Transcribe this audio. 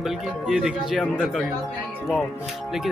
बल्कि ये देख लीजिए अंदर का व्यू, वाह। लेकिन।